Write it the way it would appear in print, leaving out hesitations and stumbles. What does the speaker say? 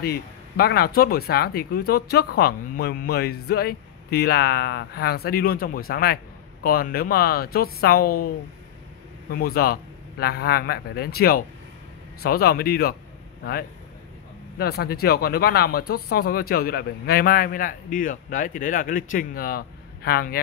Thì bác nào chốt buổi sáng thì cứ chốt trước khoảng 10 rưỡi thì là hàng sẽ đi luôn trong buổi sáng này. Còn nếu mà chốt sau 11 giờ là hàng lại phải đến chiều 6 giờ mới đi được. Đấy, rất là sang đến chiều. Còn nếu bác nào mà chốt sau 6 giờ chiều thì lại phải ngày mai mới lại đi được. Đấy, thì đấy là cái lịch trình hàng nhé.